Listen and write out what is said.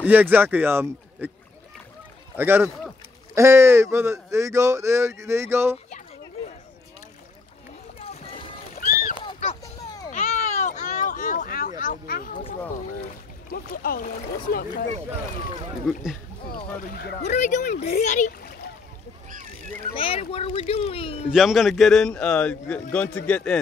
Yeah, exactly. I gotta. Hey, brother, there you go. There you go. Ow, ow, ow, ow, ow, ow. What's wrong, man? My foot, oh, no, that's not cut. What are we doing, Daddy? Daddy, what are we doing? Yeah, I'm gonna get in. Going to get in.